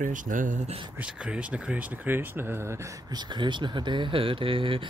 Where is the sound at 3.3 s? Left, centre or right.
Right.